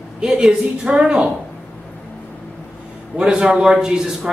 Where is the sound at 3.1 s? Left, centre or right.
Centre.